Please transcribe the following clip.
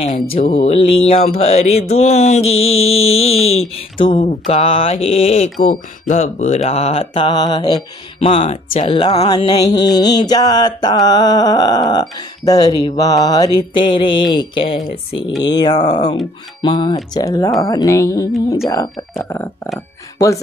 झोलियां भर दूंगी, तू काहे को घबराता है, माँ चला नहीं जाता। दरबार तेरे कैसे आऊं, माँ चला नहीं जाता। बोल।